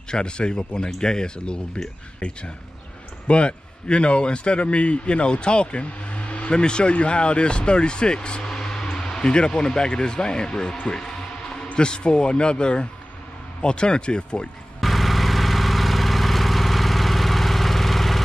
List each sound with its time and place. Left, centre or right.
0.1 s a man's voice: left
3.3 s a man's voice: left
6.5 s a man's voice: left
8.5 s a sound: centre
9.2 s a man's voice: left
14.8 s vehicle: centre